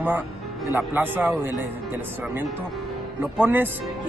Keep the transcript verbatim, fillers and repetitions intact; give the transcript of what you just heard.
De la plaza o del, del estacionamiento, lo pones.